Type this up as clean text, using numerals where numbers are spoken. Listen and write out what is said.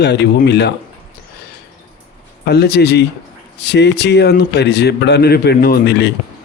കാര്യവുമില്ല. അല്ല ചേച്ചി, ചേച്ചിയെ അന്ന് പരിചയപ്പെടാനൊരു പെണ്ണ് വന്നില്ലേ?